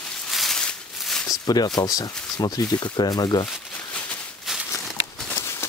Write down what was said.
Спрятался. Смотрите, какая нога.